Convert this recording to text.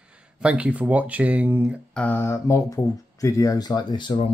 Thank you for watching. Multiple videos like this are on